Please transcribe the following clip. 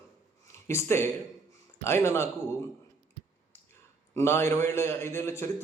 ఇస్తే ఆయన నాకు నా 25 ఏళ్ల చరిత్ర.